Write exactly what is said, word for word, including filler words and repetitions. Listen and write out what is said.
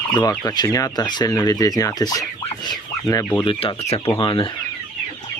Два каченята сильно відрізнятись не будуть. Так, це погане.